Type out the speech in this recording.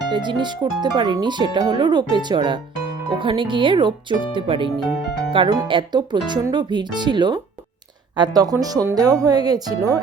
একটা জিনিস করতে পারিনি, সেটা হলো রোপে চড়া। ওখানে গিয়ে রোপ চড়তে পারিনি, কারণ এত প্রচণ্ড ভিড় ছিল আর তখন সন্ধেও হয়ে গেছিলো।